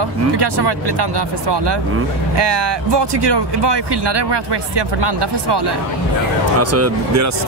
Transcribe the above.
Du kanske har varit på lite andra festivaler. Vad tycker du, vad är skillnaden Way Out West jämfört med andra festivaler? Alltså deras